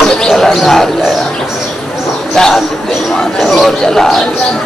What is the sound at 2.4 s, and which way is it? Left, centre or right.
Speech, centre.